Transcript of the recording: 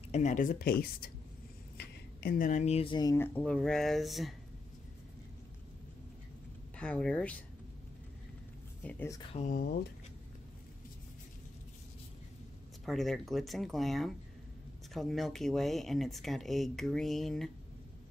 And that is a paste. And then I'm using LeRez powders. It is called, it's part of their Glitz and Glam. It's called Milky Way, and it's got a green